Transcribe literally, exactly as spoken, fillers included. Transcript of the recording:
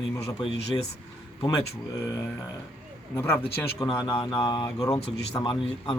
I można powiedzieć, że jest po meczu. E, Naprawdę ciężko na, na, na gorąco gdzieś tam.